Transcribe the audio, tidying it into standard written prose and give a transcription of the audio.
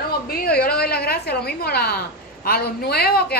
No me olvido, yo le doy las gracias lo mismo a los nuevos que